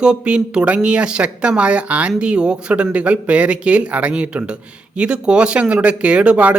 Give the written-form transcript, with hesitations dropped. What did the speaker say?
Lycopene തുടങ്ങിയ ശക്തമായ anti ഓക്സിഡന്റുകൾ പേരയ്ക്കയിൽ അടങ്ങിയിട്ടുണ്ട്. ഇത് കോശങ്ങളുടെ കേടുപാടുകൾ.